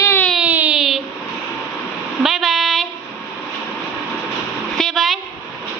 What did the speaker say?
Bye bye. Say bye.